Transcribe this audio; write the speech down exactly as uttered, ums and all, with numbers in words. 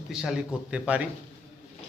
শক্তিশালী করতে পারি।